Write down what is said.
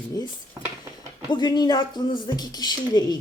Bugün yine aklınızdaki kişiyle ilgili.